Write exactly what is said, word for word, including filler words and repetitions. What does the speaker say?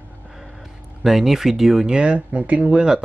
Nah, ini videonya mungkin gue nggak.